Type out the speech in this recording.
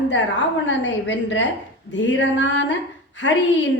அந்த ராவணனை வென்ற தீரனான ஹரியின்.